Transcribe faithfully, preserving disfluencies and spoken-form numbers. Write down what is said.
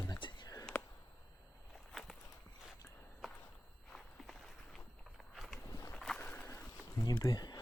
Ніби.